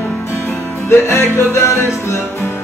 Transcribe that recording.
The echo down is low.